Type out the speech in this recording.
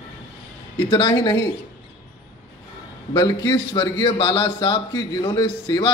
इतना ही नहीं, बल्कि स्वर्गीय बाला साहब की जिन्होंने सेवा